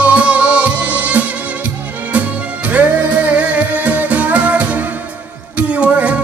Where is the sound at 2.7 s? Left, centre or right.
Right.